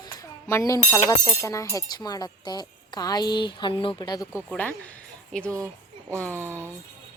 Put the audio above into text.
ಮಣ್ಣಿನ ಫಲವತ್ತತೆನ ಹೆಚ್ಚು ಮಾಡುತ್ತೆ. ಕಾಯಿ ಹಣ್ಣು ಬಿಡೋದಕ್ಕೂ ಕೂಡ ಇದು.